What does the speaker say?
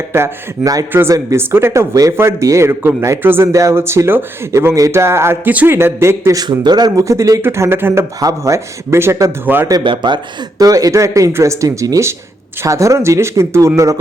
একটা nitrogen biscuit, একটা wafer দিয়ে এরকম নাইট্রোজেন দেওয়া হচ্ছিল এবং এটা আর কিছুই না, দেখতে সুন্দর আর মুখে দিলে একটু ঠান্ডা ঠান্ডা ভাব হয়, বেশ একটা ধোয়াটে ব্যাপার। তো এটা একটা ইন্টারেস্টিং জিনিস, সাধারণ জিনিস কিন্তু অন্যরকম।